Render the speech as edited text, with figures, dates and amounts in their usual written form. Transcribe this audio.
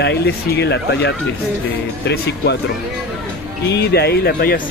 Ahí le sigue la talla de 3 y 4. Y de ahí la talla